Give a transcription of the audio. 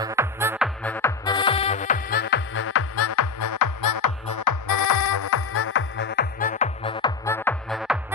(no speech)